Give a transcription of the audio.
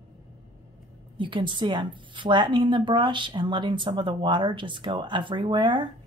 You can see I'm flattening the brush and letting some of the water just go everywhere.